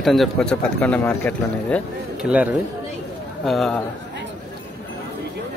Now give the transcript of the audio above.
అని చెప్పుకోవచ్చు పత్తికొండ మార్కెట్లోనే ఇది కిల్లర్వి.